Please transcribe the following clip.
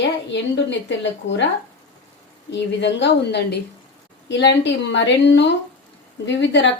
ఎండు నెత్తెళ్ళ కూర ఈ విధంగా ఉందండి. ఇలాంటి మరెన్నో వివిధ రకాల.